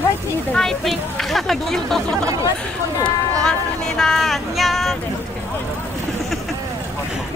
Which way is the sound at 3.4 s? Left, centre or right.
Centre.